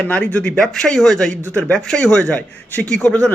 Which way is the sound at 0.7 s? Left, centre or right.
Centre.